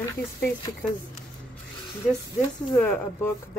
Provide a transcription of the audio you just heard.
Empty space because this is a book.